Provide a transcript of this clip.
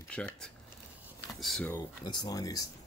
Checked. So let's line these.